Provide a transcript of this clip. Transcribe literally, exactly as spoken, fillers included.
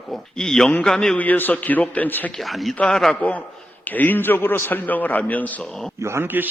이 영감에 의해서 기록된 책이 아니다라고 개인적으로 설명을 하면서 요한계시록.